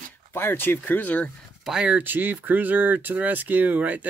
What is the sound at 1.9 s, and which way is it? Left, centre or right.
Speech, right.